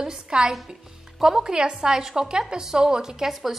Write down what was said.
Skype. Como cria site, qualquer pessoa que quer se posicionar